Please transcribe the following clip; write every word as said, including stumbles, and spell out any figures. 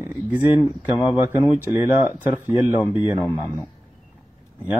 ጊዜን ከማባከን ውጭ ሌላ ትርፍ የለውም ብዬ ነው የማምነው።